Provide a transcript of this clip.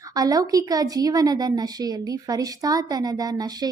ಅಲೌಕಿಕ ಜೀವನದ ನಶೆಯಲ್ಲಿ, ಫರಿಷ್ಠಾತನದ ನಶೆ.